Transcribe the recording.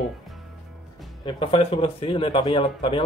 Pra fazer a sobrancelha, né? Tá bem.